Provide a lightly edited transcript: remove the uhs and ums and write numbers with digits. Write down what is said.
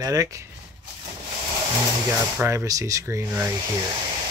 Magnetic. And you got a privacy screen right here.